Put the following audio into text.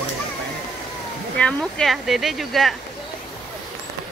Nyamuk ya, Dede juga.